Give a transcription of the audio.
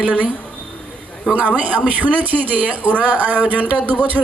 এবং আমি শুনেছি যে ওরা আয়োজনটা 2 বছর।